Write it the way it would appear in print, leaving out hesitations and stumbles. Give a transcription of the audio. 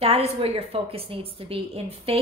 That is where your focus needs to be, in